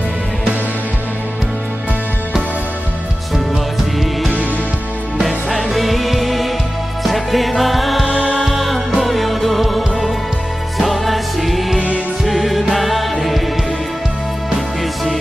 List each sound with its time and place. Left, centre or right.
5.7 s music: centre
8.1 s music: centre
8.5 s music: centre